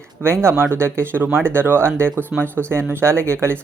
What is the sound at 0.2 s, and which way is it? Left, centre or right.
Speech, right.